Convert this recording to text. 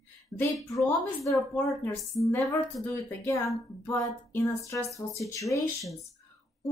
They promise their partners never to do it again, but in a stressful situations,